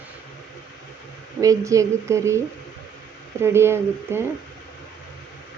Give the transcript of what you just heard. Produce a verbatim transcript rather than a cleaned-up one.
Veg egg curry ರೆಡಿಯಾಗುತ್ತೆ.